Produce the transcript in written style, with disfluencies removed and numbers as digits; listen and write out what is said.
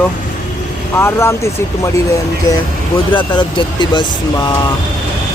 આરામથી સીટ મળી રહે એમ છે ગોધરા તરફ જતી બસમાં.